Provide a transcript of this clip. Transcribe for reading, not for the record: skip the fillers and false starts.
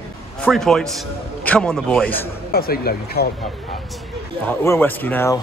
3 points. Come on, the boys. I say no, you can't have that. We're in Westquay now.